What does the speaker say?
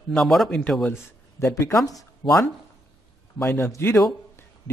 number of intervals. That becomes 1 minus 0.